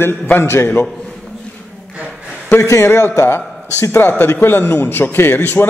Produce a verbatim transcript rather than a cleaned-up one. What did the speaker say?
Del Vangelo, perché in realtà si tratta di quell'annuncio che, risuonando